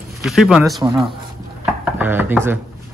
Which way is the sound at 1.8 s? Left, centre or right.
Centre.